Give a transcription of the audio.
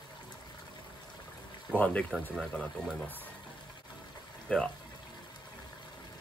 ご飯できたんじゃないかなと思います。では。